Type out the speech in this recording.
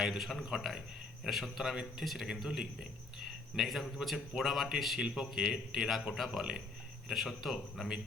বায়ু দূষণ ঘটায়। এটা সত্য না মিথ্যে সেটা কিন্তু লিখবে। নেক্সট দেখো কি বলছে, পোড়ামাটির শিল্পকে টেরাকোটা বলে। এটা সত্য না মিথ্যে?